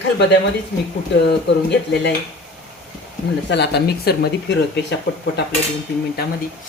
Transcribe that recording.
खलबत्त्यामध्येच मी कूट करून घेतलेलं आहे. म्हणलं चला आता मिक्सरमध्ये फिरवतपेक्षा पटपट आपल्या 2-3 मिनिटामध्ये.